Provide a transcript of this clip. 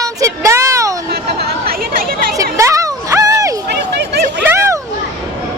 Sit down! Sit down! Ay! Sit down!